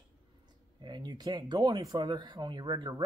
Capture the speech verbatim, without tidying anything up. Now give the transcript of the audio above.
And you can't go any further on your regular.